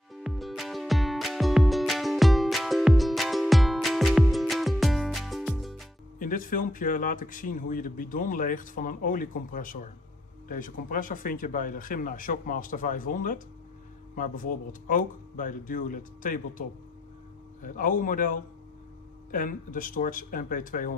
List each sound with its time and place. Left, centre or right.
0.1 s music: centre
6.1 s speech: left